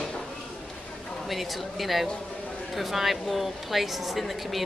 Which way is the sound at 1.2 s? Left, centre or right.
Centre.